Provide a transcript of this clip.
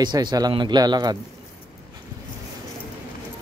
Isa-isa lang naglalakad.